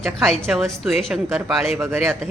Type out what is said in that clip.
खायच्या वस्तू आहे, शंकरपाळे वगैरे. आता.